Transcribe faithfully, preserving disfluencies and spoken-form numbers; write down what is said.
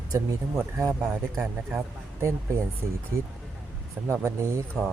จะมีทั้งหมด ห้า บาร์ด้วยกันนะครับ เต้นเปลี่ยนสีทิศ สำหรับวันนี้ขอ